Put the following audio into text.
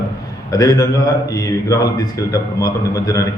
అదేవిధంగా ఈ విగ్రహాలు తీసుకెళ్ళేటప్పుడు మాత్రం నిమజ్జనానికి.